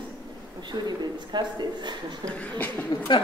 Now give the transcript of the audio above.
I'm sure you will discuss this.